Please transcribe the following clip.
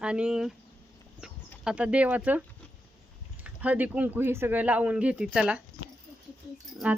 आणि आता देवाचं हळदी कुंकू हे सगळं लावून घेते. चला.